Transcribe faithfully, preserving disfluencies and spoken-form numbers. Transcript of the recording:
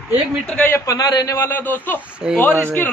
एक मीटर का ये पन्ना रहने वाला है दोस्तों। और इसकी सही बात है।